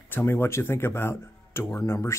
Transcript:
Tell me what you think about door number